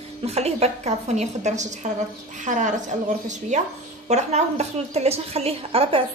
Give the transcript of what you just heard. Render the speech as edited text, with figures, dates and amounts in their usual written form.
نخليه برك عفوا ياخذ درجه حرارة الغرفة شوية، وراح نعاود ندخلو للثلاجه نخليه ربع.